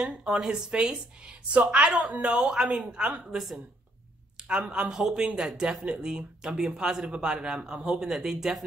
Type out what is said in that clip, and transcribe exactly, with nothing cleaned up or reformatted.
On his face. So I don't know. I mean, I'm listen, I'm I'm hoping that definitely, I'm being positive about it. I'm, I'm hoping that they definitely